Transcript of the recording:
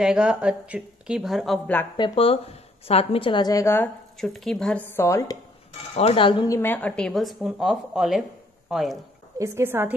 जाएगा चुटकी भर of black pepper, साथ में चला जाएगा चुटकी भर सॉल्ट और डाल दूंगी मैं a tablespoon of olive oil। इसके साथ ही।